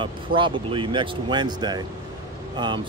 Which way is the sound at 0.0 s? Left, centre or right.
Right.